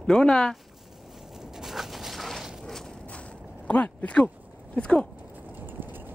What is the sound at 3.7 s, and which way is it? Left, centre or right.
Speech, centre.